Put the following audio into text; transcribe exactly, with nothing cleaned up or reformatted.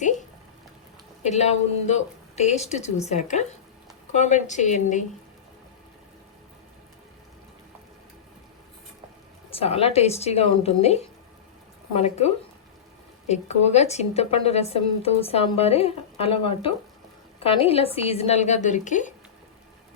ఎలా ఉందో టేస్ట్ చూశాక కామెంట్ చేయండి. చాలా టేస్టీగా ఉంటుంది. మనకు ఎక్కువగా చింతపండు రసంతో సాంబారే అలవాటు, కానీ ఇలా సీజనల్గా దొరికి.